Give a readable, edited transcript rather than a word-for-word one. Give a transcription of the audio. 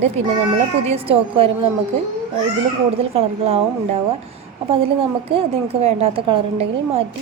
പിന്നെ നമ്മൾ പുതിയ സ്റ്റോക്ക് വരുമ്പോൾ നമുക്ക് ഇതിലും കൂടുതൽ കളറുകളാവും ഉണ്ടാവുക. അപ്പോൾ അതിൽ നമുക്ക് നിങ്ങൾക്ക് വേണ്ടാത്ത കളറുണ്ടെങ്കിൽ മാറ്റി.